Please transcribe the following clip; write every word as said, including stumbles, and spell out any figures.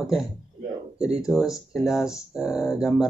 Oke, jadi itu sekilas eh, gambar.